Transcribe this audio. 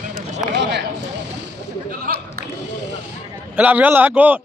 العب يلا هات جون.